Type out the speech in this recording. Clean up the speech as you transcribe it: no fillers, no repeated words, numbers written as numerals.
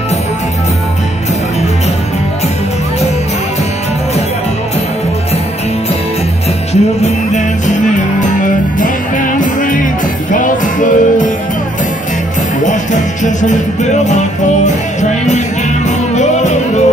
Children dancing in the mud, run down the rain, because the flood. Washed out the trestle at the Belmont Ford. Train went down, oh Lord, oh Lord.